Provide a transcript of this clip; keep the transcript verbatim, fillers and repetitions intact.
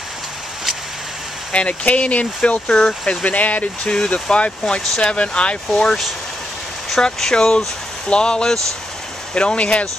And a K and N filter has been added to the five point seven iForce. Truck shows flawless. It only has